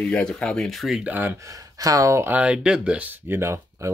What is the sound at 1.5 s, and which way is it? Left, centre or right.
Speech, right.